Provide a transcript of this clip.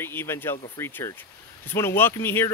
Evangelical Free Church. Just want to welcome you here to